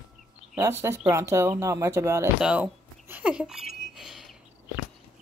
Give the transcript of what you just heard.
That's just Bronto. Not much about it though.